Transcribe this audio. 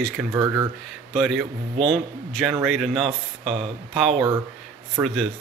Converter, but it won't generate enough power for the